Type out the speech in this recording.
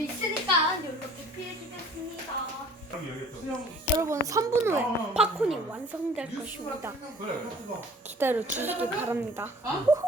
있으니까 이렇게 피해주겠습니다. 여러분, 3분 후에 팝콘이 완성될 것입니다. 기다려 주시기 바랍니다.